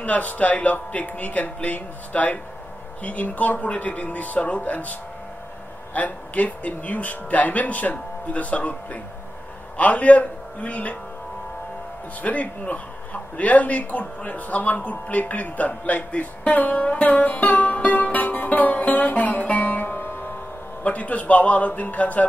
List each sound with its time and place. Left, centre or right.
0.0 s speech: left
5.9 s a man's voice: left
12.2 s speech: left